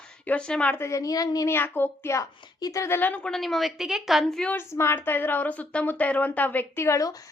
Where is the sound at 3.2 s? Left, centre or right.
Centre.